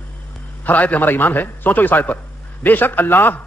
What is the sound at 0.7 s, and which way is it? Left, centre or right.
A man's voice, left.